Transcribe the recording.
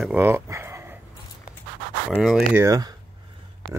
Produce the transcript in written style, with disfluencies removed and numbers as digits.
Well, finally here.